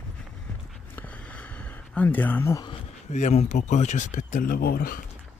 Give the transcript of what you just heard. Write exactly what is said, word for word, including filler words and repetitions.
Andiamo, vediamo un po' cosa ci aspetta il lavoro.